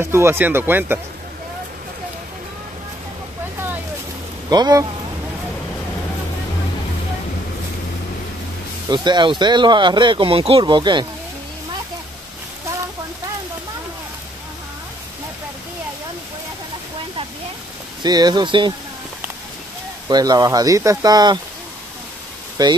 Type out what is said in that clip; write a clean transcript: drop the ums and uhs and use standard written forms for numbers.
Estuvo haciendo cuentas. ¿Cómo? ¿A ustedes los agarré como en curva o qué? Sí, más que estaban contando, más. Me perdía, yo ni podía hacer las cuentas bien. Sí, eso sí. Pues la bajadita está feíta.